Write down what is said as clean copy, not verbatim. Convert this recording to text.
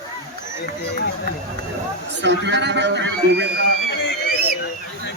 सातव्या थरावरील गोविंदा.